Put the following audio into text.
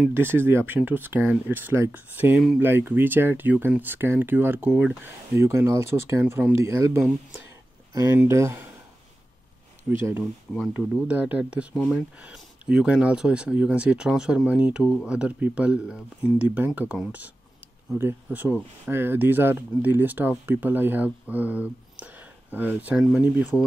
This is the option to scan. It's like same like WeChat. You can scan QR code. You can also scan from the album, and which I don't want to do that at this moment. You can also, you can see transfer money to other people in the bank accounts. Okay, so these are the list of people I have sent money before.